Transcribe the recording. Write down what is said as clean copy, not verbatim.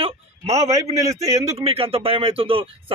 మా వైపు నిలిస్తే ఎందుకు మీకు అంత భయం అవుతుందో?